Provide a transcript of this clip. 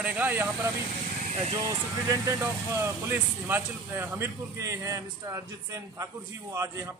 पड़ेगा। यहाँ पर अभी जो superintendent of police Himachal Hamirpur के हैं मिस्टर अर्जित सेन ठाकुर जी, वो आज यहाँ।